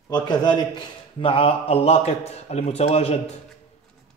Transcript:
وكذلك مع اللاقط المتواجد.